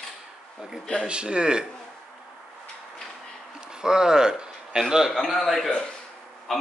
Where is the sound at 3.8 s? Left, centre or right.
Centre.